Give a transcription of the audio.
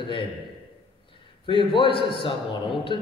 Them. For your voice is somewhat altered.